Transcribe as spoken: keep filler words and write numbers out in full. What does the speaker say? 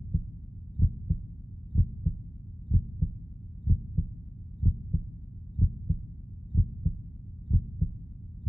(no speech)